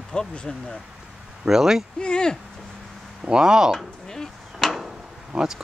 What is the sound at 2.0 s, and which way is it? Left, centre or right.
Speech, left.